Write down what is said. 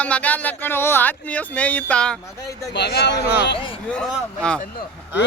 ಮಗ ಅಲ್ಲ ಕಣೋ, ಆತ್ಮೀಯ ಸ್ನೇಹಿತ. ಮಗ.